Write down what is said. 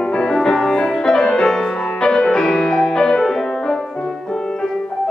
(no speech)